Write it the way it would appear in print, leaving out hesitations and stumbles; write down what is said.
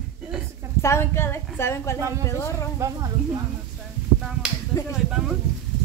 ¿Saben cuál es el pedorro? Vamos a lo que vamos. Vamos, entonces hoy vamos.